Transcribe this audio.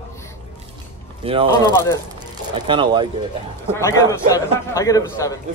You know, I don't know about this. I kind of like it. I give it a 7. I give it a 7.